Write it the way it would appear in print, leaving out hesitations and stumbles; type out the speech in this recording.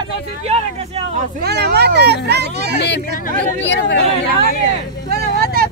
No sirvió, desgraciado. Con la moto de Frankie. Yo quiero, pero con la moto de